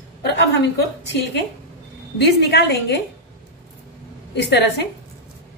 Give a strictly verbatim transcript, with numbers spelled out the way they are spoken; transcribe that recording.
और अब हम इनको छील के बीज निकाल देंगे इस तरह से।